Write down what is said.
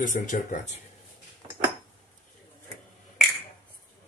Să încercați.